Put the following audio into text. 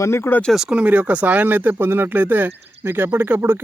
అన్నీ కూడా చేసుకుని మీరు యొక్క సాయాన్ని అయితే పొందినట్లయితే మీకు ఎప్పటికప్పుడు.